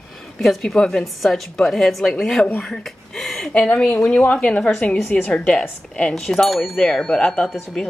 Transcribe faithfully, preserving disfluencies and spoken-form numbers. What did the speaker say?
Because people have been such buttheads lately at work. And I mean, when you walk in, the first thing you see is her desk, and she's always there, but I thought this would be